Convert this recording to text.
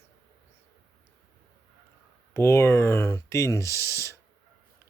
4 teens.